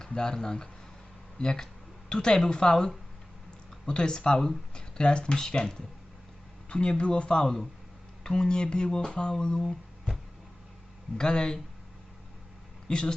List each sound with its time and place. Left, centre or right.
0.0 s speech: centre
6.7 s speech: left
11.2 s speech: centre
12.9 s speech: left